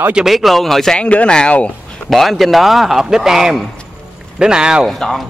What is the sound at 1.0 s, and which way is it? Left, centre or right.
Speech, left.